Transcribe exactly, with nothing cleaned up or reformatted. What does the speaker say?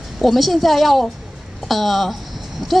我们现在要，呃，对。